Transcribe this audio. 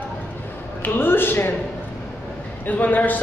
Pollution is when there's